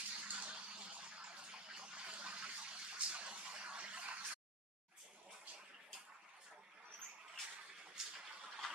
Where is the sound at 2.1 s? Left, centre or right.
Right.